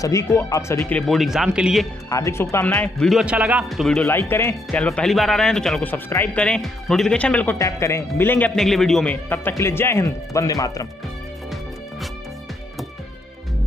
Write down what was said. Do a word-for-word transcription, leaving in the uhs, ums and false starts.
सभी को, आप सभी के लिए बोर्ड एग्जाम के लिए हार्दिक शुभकामनाएं। वीडियो अच्छा लगा तो वीडियो लाइक करें, चैनल पर पहली बार आ रहे हैं तो चैनल को सब्सक्राइब करें, नोटिफिकेशन बेल को टैप करें। मिलेंगे अपने अगले वीडियो में, तब तक के लिए जय हिंद, वंदे मातरम।